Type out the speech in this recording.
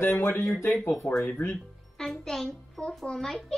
Then what are you thankful for, Avery? I'm thankful for my